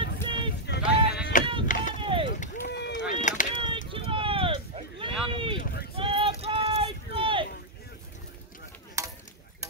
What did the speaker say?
Got it, Lee,